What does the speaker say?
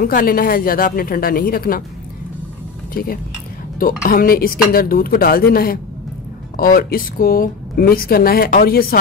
कर लेना है, ज़्यादा आपने ठंडा नहीं रखना, ठीक है। तो हमने इसके अंदर दूध को डाल देना है और इसको मिक्स करना है। और ये।